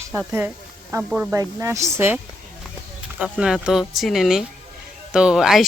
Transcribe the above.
সাথে আপুর বাইক না আসছে, আপনারা তো চিনেনি। তো।